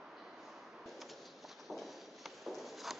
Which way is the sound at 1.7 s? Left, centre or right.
Centre.